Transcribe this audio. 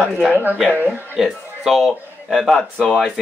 At the time. Okay. Yeah. Yes. So, but so I think.